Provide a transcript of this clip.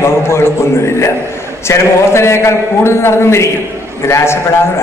വകുപ്പുകൾ ഒന്നുമില്ല. ചിലപ്പോൾ ഓർത്തതിനേക്കാൾ കൂടുതൽ നടന്നിരിക്കും. നിരാശപ്പെടാതെ.